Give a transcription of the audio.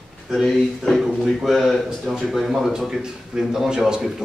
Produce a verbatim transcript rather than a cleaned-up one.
který, který komunikuje s těma připojenýma WebSocket klientama v JavaScriptu.